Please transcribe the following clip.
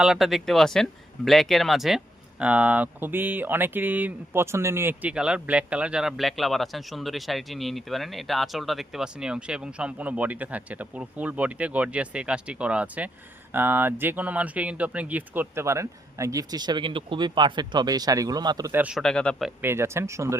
কালারটা দেখতে পাচ্ছেন ব্ল্যাকের মাঝে, খুবই অনেকেরই পছন্দনীয় একটি colour, black colour. যারা ব্ল্যাক লাভার আছেন সুন্দর এই শাড়িটি নিয়ে নিতে পারেন। এটা আঁচলটা দেখতে পাচ্ছেন এই অংশে এবং সম্পূর্ণ বডিতে থাকছে। এটা পুরো ফুল বডিতে গর্জিয়াস এই কাজটি করা আছে। যে কোনো মানুষকে কিন্তু আপনি গিফট করতে পারেন, গিফট হিসাবে কিন্তু খুবই পারফেক্ট হবে এই শাড়িগুলো। মাত্র 1300 টাকাতে পেয়ে যাচ্ছেন সুন্দর।